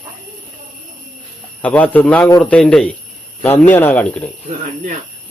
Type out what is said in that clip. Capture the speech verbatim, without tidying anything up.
അപ്പൊ ആ തിന്നാൻ കൊടുത്തതിന്റെ നന്ദിയാണ് ആ കാണിക്കണത്.